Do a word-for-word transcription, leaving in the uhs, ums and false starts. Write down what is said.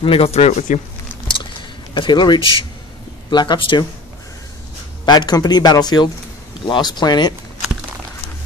I'm gonna go through it with you. I have Halo Reach, Black Ops two, Bad Company Battlefield, Lost Planet,